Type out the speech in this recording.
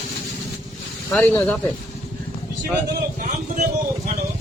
સારી ના જાપે.